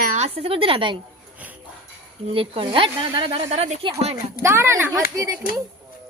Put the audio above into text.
আস্তে আস্তে করে দে না ব্যাং লেট করে। দাঁড়া দাঁড়া দাঁড়া দাঁড়া, দেখি। হয় না। দাঁড়া না, হাত দিয়ে দেখি।